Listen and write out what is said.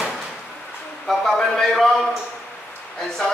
Kapakap en meirong en sang.